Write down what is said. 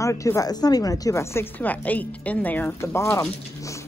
Not a 2 by, it's not even a 2x6, 2x8 in there at the bottom.